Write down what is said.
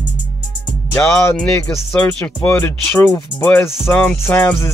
Y'all niggas searching for the truth, but sometimes it's